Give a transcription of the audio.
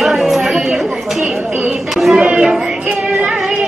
చిట్టి.